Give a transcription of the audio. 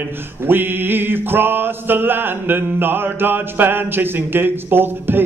We've crossed the land in our Dodge van, chasing gigs both paid.